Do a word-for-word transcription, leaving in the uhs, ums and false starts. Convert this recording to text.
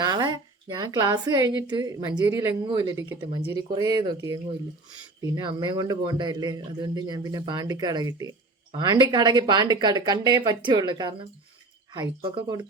നാളെ ഞാൻ ക്ലാസ് കഴിഞ്ഞിട്ട് മഞ്ചേരിയിൽ എങ്ങും ഇല്ല ടിക്കറ്റ്. മഞ്ചേരി കുറേ നോക്കി, എങ്ങും ഇല്ല. പിന്നെ അമ്മയും കൊണ്ട് പോകണ്ടല്ലേ, അതുകൊണ്ട് ഞാൻ പിന്നെ പാണ്ടിക്കാടാണ് കിട്ടി. പാണ്ടിക്കാടെങ്കിൽ പാണ്ടിക്കാട് കണ്ടേ പറ്റുള്ളൂ. കാരണം ഹൈപ്പൊക്കെ കൊടുത്ത്.